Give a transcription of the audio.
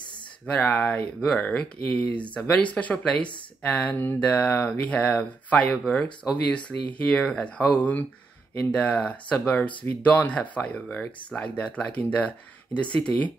Where I work is a very special place, and we have fireworks. Obviously here at home in the suburbs we don't have fireworks like that, like in the city.